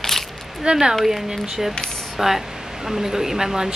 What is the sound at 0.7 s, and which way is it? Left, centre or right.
Speech, right.